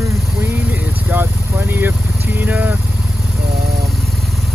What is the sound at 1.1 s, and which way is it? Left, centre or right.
Speech, right.